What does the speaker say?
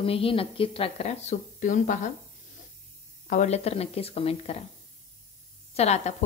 तुम्हीही नक्कीच ट्राय करा, सूप पिऊन पहा, आवडलं तर नक्कीच कमेंट करा. चला आता.